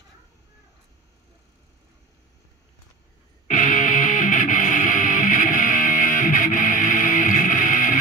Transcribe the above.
(no speech)